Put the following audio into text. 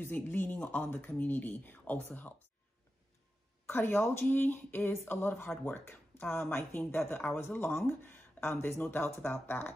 Leaning on the community also helps. Cardiology is a lot of hard work. I think that the hours are long. There's no doubt about that.